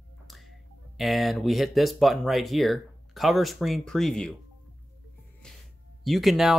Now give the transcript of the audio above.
and we hit this button right here, cover screen preview, you can now